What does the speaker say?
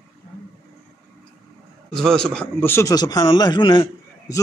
بالصدفة سبحان الله جونا.